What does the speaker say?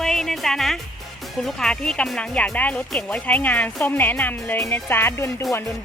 นะจ๊ะนะ คุณลูกค้าที่กำลังอยากได้รถเก๋งไว้ใช้งานส้มแนะนำเลยนะจ๊ะด่วนๆ